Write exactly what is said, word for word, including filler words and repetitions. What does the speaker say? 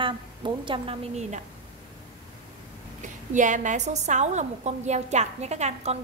bốn trăm năm mươi nghìn ạ. Dạ mã số sáu là một con dao chặt nha các anh. Con.